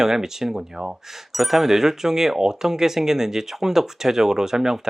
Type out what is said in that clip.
영향을 미치는군요. 그렇다면 뇌졸중이 어떤 게 생기는지 조금 더 구체적으로 설명.